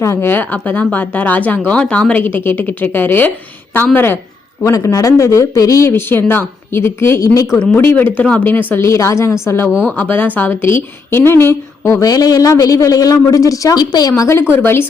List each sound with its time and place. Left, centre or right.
0.0 s speech: left
4.6 s a woman's voice: left
5.9 s a woman's voice: left
7.8 s speech: left
9.8 s a woman's voice: left
14.2 s a woman's voice: left